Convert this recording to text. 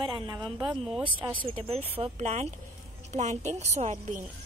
And November most are suitable for planting soybean.